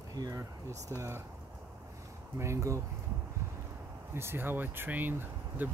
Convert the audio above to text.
Here is the mango. You see how I train the